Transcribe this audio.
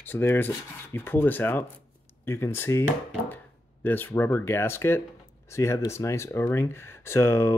So you pull this out, you can see this rubber gasket. So you have this nice O-ring. So